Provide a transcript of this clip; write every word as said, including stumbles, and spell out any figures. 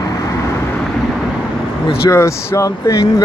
Was just something.